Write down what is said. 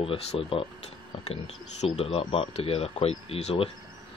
Obviously, but I can solder that back together quite easily.